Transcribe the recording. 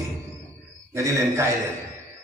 Nga di leen kaay leen.